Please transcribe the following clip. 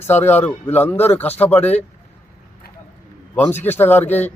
Sir గారు వీళ్ళందరూ కష్టపడి వంశీకృష్ణ గారికి.